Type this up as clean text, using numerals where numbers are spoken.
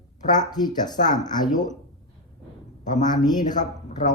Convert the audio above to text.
พระที่จะสร้างอายุ ประมาณนี้นะครับเรา